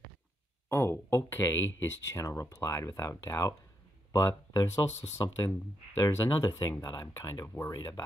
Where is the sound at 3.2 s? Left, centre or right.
Left.